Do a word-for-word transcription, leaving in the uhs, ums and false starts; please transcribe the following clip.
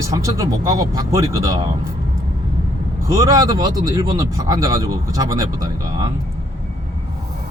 삼천 좀 못 가고 팍 버렸거든. 그러다 어떤 일본은 팍 앉아가지고 그 잡아내봤다니까.